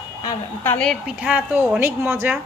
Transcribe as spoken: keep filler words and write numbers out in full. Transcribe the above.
আর তালের পিঠা তো অনেক মজা।